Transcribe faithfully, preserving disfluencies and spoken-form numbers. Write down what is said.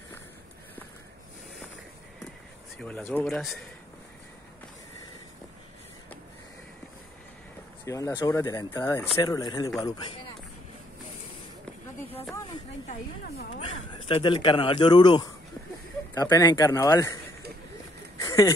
Sigo las obras. Sigo las obras de la entrada del Cerro de la Virgen de Guadalupe. Los disfrazaron en treinta y uno, no ahora. Esta es del Carnaval de Oruro. Está apenas en carnaval.